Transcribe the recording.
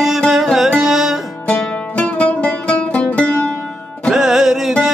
Perde.